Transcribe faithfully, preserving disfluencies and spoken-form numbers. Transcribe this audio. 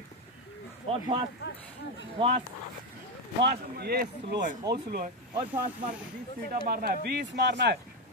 और fast fast fast, ये slow है, बहुत स्लो है। और फास्ट मार, बीस सीटा मारना है, बीस मारना है।